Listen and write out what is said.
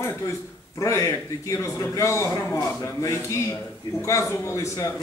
Тобто проект, який розробляла громада, на який указувалися.